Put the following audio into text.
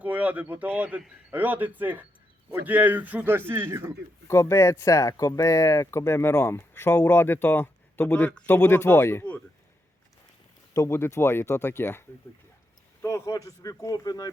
Родить, бо то родить цих одією чудосію. Коби це, коби миром. Що уроди, то буде, то буде твоє. То буде твоє, то таке. Хто хоче собі купи, най.